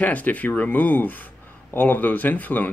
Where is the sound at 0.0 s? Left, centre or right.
Centre.